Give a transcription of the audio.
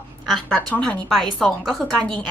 อ่ะตัดช่องทางนี้ไป 2 ก็คือการยิง